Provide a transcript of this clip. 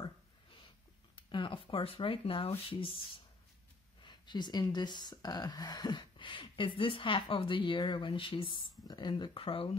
Of course, right now she's in this, it's this half of the year when she's in the crown.